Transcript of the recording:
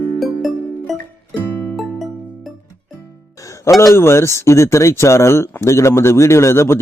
Hello viewers, இது திரைச்சாரல். இன்றைக்கு நம்ம இந்த வீடியோவில் எதை பற்றி